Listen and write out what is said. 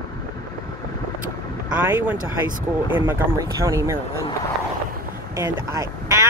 I went to high school in Montgomery County, Maryland, and I